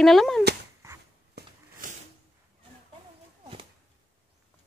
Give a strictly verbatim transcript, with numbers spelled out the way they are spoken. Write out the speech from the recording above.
Na laman.